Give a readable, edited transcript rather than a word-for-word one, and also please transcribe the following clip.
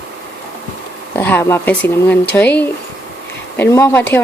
แต่ถ่ายมาเป็นสีน้ำเงินเฉย เป็นม่วงพาสเทล